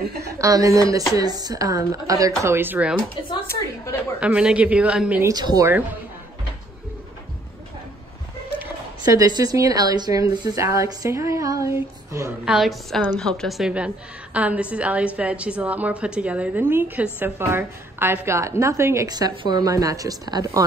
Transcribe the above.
And then this is other Chloe's room. It's not sturdy, but it works. I'm gonna give you a mini tour. So this is me and Ellie's room. This is Alex. Say hi, Alex. Hello. Alex helped us move in. This is Ellie's bed. She's a lot more put together than me because so far I've got nothing except for my mattress pad on.